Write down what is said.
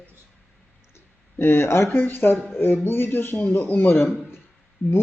Arkadaşlar, bu video sonunda umarım bu